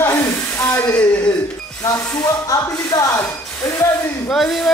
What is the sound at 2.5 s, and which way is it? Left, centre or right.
Speech, left.